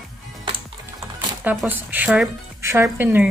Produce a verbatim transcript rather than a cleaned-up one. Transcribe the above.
Tapos, sharp, sharpener.